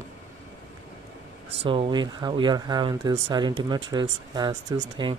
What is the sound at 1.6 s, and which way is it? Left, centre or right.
Speech, right.